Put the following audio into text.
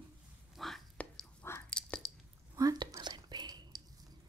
What will it be?